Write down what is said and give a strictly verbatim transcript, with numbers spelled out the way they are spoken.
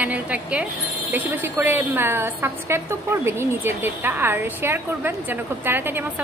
চ্যানেলটাকে বেশি বেশি করে সাবস্ক্রাইব তো করবেনই নিজেদেরটা, আর শেয়ার করবেন যেন খুব তাড়াতাড়ি আমার।